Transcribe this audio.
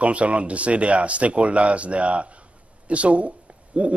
Comes along, they say they are stakeholders, they are... So